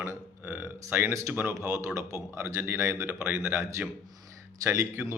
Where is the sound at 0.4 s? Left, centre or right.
Right.